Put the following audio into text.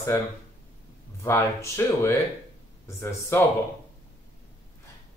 Walczyły ze sobą.